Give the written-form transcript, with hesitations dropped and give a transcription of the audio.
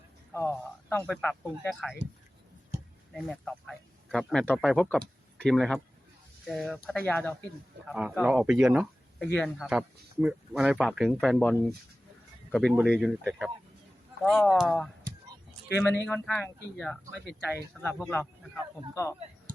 ก็ต้องไปปรับปรุงแก้ไขในแมตช์ต่อไป ครับแมตช์ต่อไปพบกับทีมอะไรครับ เจอพัทยาดอลฟินครับก็ เราออกไปเยือนเนาะ ไปเยือนครับ ครับมีอะไรฝากถึงแฟนบอลกบินทร์บุรียูไนเต็ดครับ ก็เกมวันนี้ค่อนข้างที่จะไม่เป็นใจสำหรับพวกเรานะครับ ผมก็